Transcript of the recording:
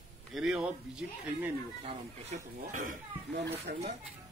Area o visit khaimani karon kaisa tongo. Nono sakna.